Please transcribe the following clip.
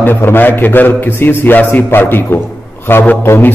ने फरमाया कि अगर किसी सियासी पार्टी को, ख्वाह वो कौमी।